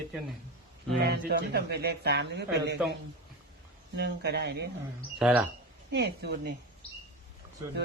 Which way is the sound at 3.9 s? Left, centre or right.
Right.